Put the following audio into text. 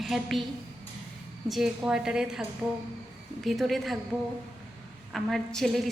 Happy যে কোয়ার্টারে থাকবো, ভিতরে থাকবো, আমার ছেলের।